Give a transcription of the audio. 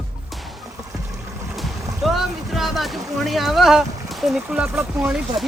તો મિત્રો, આ બાજુ પાણી આવે તો નિકુલ આપણે પાણી ભરી.